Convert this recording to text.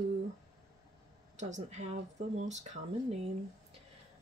Who doesn't have the most common name.